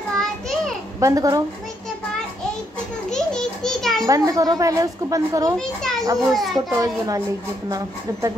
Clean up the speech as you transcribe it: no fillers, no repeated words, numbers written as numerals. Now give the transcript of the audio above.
बंद करो, बंद करो, पहले उसको बंद करो। अब वो उसको टॉयज बना लेगी अपना, जब तक।